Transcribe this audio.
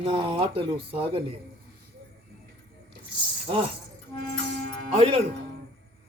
నా ఆటలు సాగని. అయినను.